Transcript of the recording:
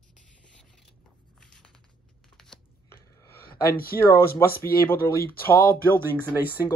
And heroes must be able to leap tall buildings in a single